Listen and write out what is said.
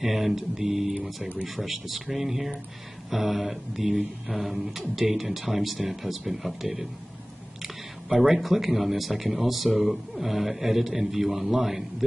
And once I refresh the screen here, the date and timestamp has been updated. By right-clicking on this, I can also edit and view online.